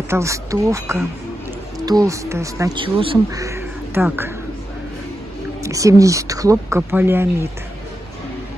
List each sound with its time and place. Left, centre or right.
0.1 s speech: centre
5.6 s speech: centre